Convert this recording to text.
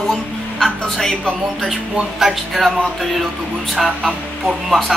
Atau sa ipa-montage-montage nila mga tol, tugon sa pagporma sa.